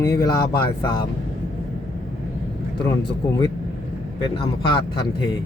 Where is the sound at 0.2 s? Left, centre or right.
Centre.